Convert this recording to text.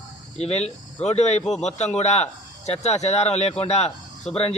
ఈ రోడ్డు వైపు మొత్తం కూడా చెత్త చెదారం లేకుండా శుభ్రం.